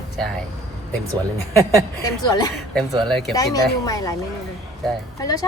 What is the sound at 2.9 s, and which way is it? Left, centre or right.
Speech, centre.